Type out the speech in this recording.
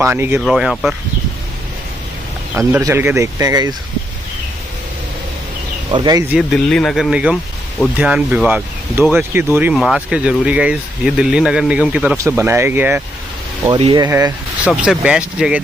पानी गिर रहा हो यहाँ पर। अंदर चल के देखते हैं गाइज। और गाइज ये दिल्ली नगर निगम उद्यान विभाग, 2 गज की दूरी, मास्क है जरूरी गाइज। ये दिल्ली नगर निगम की तरफ से बनाया गया है और ये है सबसे बेस्ट जगह।